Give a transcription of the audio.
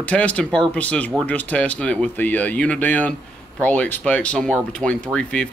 For testing purposes, we're just testing it with the Uniden. Probably expect somewhere between 350